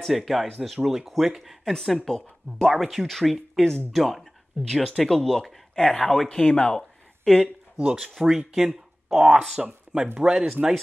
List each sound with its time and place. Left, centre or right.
0.0 s speech: centre
1.7 s speech: centre
6.3 s speech: centre
6.8 s a sound: centre
8.0 s speech: centre
9.6 s speech: centre